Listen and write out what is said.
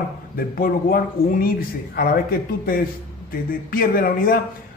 Del pueblo cubano, unirse. A la vez que tú te pierdes la unidad,